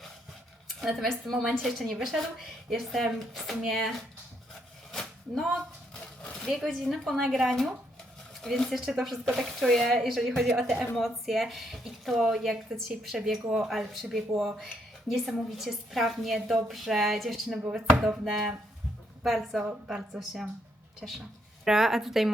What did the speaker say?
Natomiast w tym momencie jeszcze nie wyszedł. Jestem w sumie no 2 godziny po nagraniu, więc jeszcze to wszystko tak czuję, jeżeli chodzi o te emocje i to, jak to dzisiaj przebiegło, ale przebiegło niesamowicie sprawnie, dobrze, dziewczyny były cudowne. Bardzo, bardzo się cieszę. A tutaj